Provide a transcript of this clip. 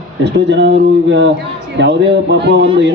ಎಷ್ಟೋ ಜನರು ಈಗ ಯಾವುದೇ ಪಾಪ ಒಂದು.